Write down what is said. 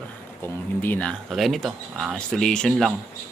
Kung hindi na, kagaya nito, installation lang.